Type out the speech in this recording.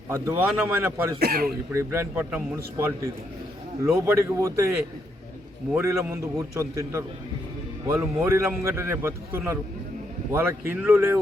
అధ్వానమైన పరిస్థితులు. ఇప్పుడు ఇబ్రాహీంపట్నం మున్సిపాలిటీ లోపలికి పోతే మోరీల ముందు కూర్చొని తింటారు. వాళ్ళు మోరీల ముంగటనే బతుకుతున్నారు. వాళ్ళకి ఇండ్లు లేవు.